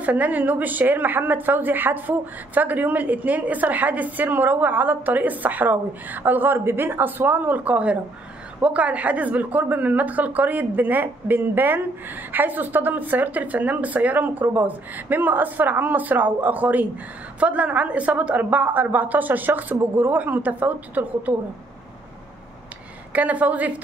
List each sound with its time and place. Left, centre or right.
0.0 s a woman's voice: right
23.1 s a woman's voice: right